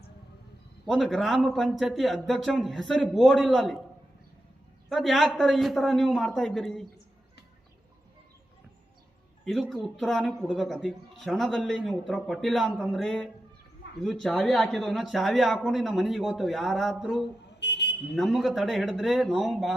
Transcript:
ಒಂದು ಗ್ರಾಮ ಪಂಚಾಯತಿ ಅಧ್ಯಕ್ಷ ಒಂದು ಹೆಸರು ಬೋರ್ಡ್ ಇಲ್ಲ ಅಲ್ಲಿ. ಅದು ಯಾಕೆ ಥರ ಈ ಥರ ನೀವು ಮಾಡ್ತಾ ಇದ್ದೀರಿ? ಇದಕ್ಕೆ ಉತ್ತರ ನೀವು ಕೊಡ್ಬೇಕು. ಅತಿ ಕ್ಷಣದಲ್ಲಿ ನೀವು ಉತ್ತರ ಕೊಟ್ಟಿಲ್ಲ ಅಂತಂದರೆ ಇದು ಚಾವಿ ಹಾಕಿದವು, ಇನ್ನೂ ಚಾವಿ ಹಾಕೊಂಡು ನಮ್ಮ ಮನೆಗೆ ಹೋಗ್ತೇವೆ. ಯಾರಾದರೂ ನಮಗೆ ತಡೆ ಹಿಡಿದ್ರೆ ನಾವು.